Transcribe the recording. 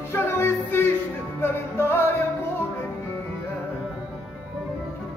Já não existe na lendária Mouraria.